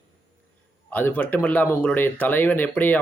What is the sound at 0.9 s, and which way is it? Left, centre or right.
Speech, left.